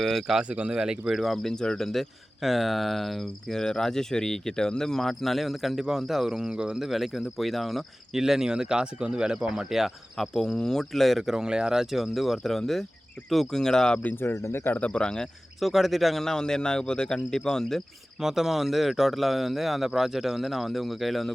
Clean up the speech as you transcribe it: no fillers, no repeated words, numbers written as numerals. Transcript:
காசுக்கு வந்து வேலைக்கு போயிடுவான் அப்படின்னு சொல்லிட்டு வந்து ராஜேஸ்வரி கிட்ட வந்து மாட்டினாலே வந்து கண்டிப்பாக வந்து அவர் உங்கள் வந்து வேலைக்கு வந்து போய் தான் ஆகணும். இல்லை நீ வந்து காசுக்கு வந்து வேலை போக மாட்டியா, அப்போ உன் வீட்டில் இருக்கிறவங்கள யாராச்சும் வந்து ஒருத்தரை வந்து தூக்குங்கடா அப்படின்னு சொல்லிட்டு வந்து கடத்த போகிறாங்க. ஸோ கடத்திட்டாங்கன்னா வந்து என்ன ஆக போகுது, கண்டிப்பாக வந்து மொத்தமாக வந்து டோட்டலாகவே வந்து அந்த ப்ராஜெக்டை வந்து நான் வந்து உங்கள் கையில் வந்து.